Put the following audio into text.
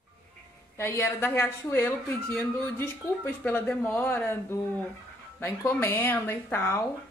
E aí era da Riachuelo pedindo desculpas pela demora da encomenda e tal.